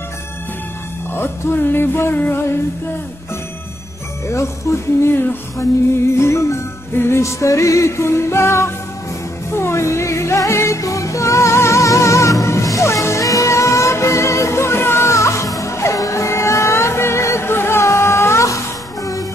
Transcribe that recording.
أطل برا الباب ياخدني الحنين، اللي اشتريته انباع واللي لقيته ضاع، واللي قابلته راح، اللي قابلته راح.